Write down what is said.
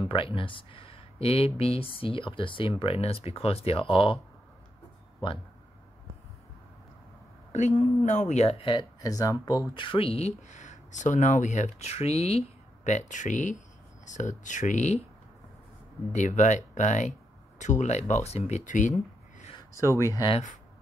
Brightness. A, B, C of the same brightness because they are all 1. Bling! Now we are at example 3. So now we have 3 battery. So 3 divided by 2 light bulbs in between. So we have